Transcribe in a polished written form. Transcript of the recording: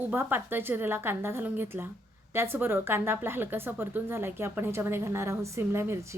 उभा पातळ चिरलेला कांदा घालून घेतला. त्याचबरोबर कांदा आपला हलकासा परतून झाला की आपण ह्याच्यामध्ये घालणार आहोत सिमला मिरची.